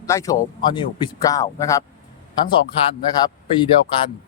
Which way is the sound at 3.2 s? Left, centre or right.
Centre.